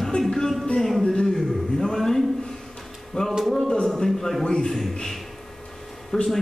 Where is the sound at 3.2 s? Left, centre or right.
Left.